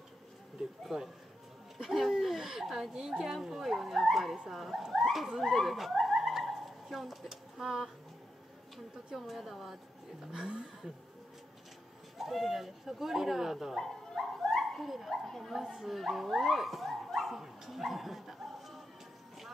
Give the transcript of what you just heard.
でっかい。あ、銀キャンっぽいよね、やっぱりさ。佇んでる。ひょんって。はあ、ほんと今日もやだわって言ってた。ゴリラです。ゴリラ。だ。ゴリラ。あ、すごい。大きいね、まだ。